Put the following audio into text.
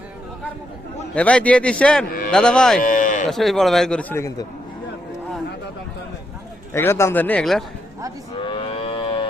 এ ভাই দিয়ে দিচ্ছেন দাদা ভাই? দর্শক, এই বড় ভাই করেছিল কিন্তু। এগুলোর দাম দেননি এগুলার?